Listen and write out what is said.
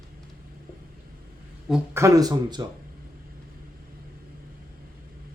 욱하는 성적.